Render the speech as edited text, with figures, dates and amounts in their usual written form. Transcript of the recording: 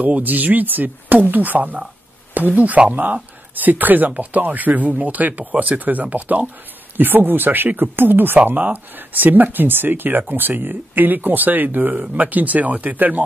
18, c'est Purdue Pharma. Purdue Pharma, c'est très important. Je vais vous montrer pourquoi c'est très important. Il faut que vous sachiez que Purdue Pharma, c'est McKinsey qui l'a conseillé. Et les conseils de McKinsey ont été tellement